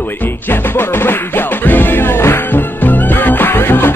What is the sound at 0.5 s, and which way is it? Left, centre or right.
Music, left.